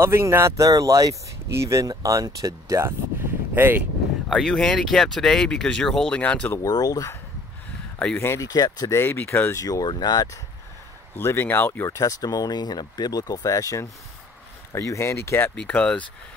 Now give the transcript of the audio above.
Loving not their life even unto death. Hey, are you handicapped today because you're holding on to the world? Are you handicapped today because you're not living out your testimony in a biblical fashion? Are you handicapped because